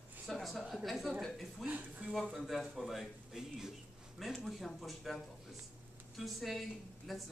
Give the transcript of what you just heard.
So I thought that if we work on that for like a year, maybe we can push that office to say, let's.